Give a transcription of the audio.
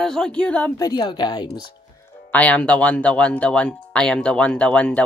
Like you learn video games. I am the one, the one, the one. I am the one, the one, the